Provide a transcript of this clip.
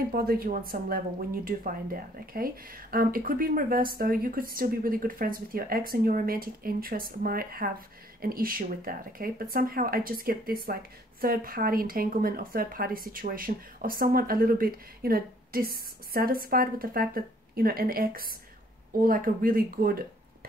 Bother you on some level when you do find out, okay? It could be in reverse though. You could still be really good friends with your ex and your romantic interest might have an issue with that, okay? But somehow I just get this like third party entanglement or third party situation, or someone a little bit, you know, dissatisfied with the fact that, you know, an ex or like a really good